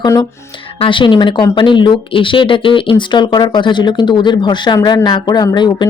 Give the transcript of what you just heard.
এখনও আসেনি, মানে কোম্পানির লোক এসে এটাকে ইনস্টল করার কথা ছিল, কিন্তু ওদের ভরসা আমরা না করে আমরাই ওপেন।